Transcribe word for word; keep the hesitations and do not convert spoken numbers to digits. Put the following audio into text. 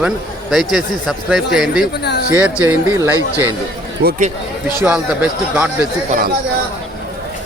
దయచేసి సబ్స్క్రైబ్ చేయండి, షేర్ చేయండి, లైక్ చేయండి. Okay, wish you all the best. God bless you for all.